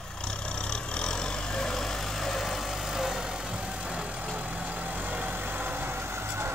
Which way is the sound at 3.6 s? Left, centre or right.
Right.